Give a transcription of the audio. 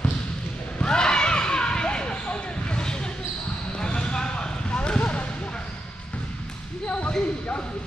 打得快，打得快。今天我比你着急。